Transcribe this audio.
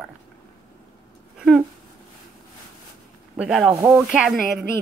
We got a whole cabinet of